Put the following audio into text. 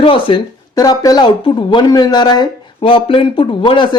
असेल तर आपल्याला आउटपुट 1 मिळणार आहे व आपलं इनपुट 1 असेल.